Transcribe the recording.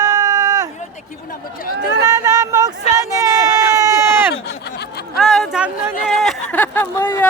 이럴 때 기분 한번 쫙 조나단 목사님! 아, 장로님! 뭐야?